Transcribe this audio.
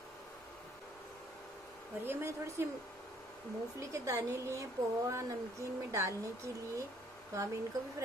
और ये मैंने थोड़ी सी मूंगफली के दाने लिए हैं पोहा नमकीन में डालने के लिए, तो हम इनको भी।